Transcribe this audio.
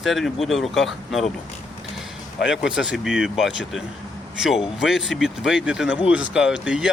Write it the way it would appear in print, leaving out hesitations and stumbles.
Буде в руках народу. А як ви це собі бачите? Що ви собі вийдете на вулицю і скажете, я